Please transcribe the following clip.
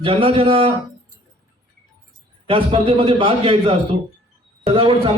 ज्यांना ज्यांना या स्पर्धेमध्ये भाग घ्यायचा असतो, सजावट चांगली.